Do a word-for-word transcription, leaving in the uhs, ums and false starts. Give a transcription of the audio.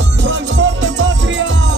Transporte Patria.